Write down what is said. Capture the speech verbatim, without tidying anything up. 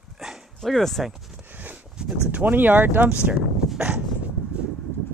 Look at this thing. It's a twenty yard dumpster.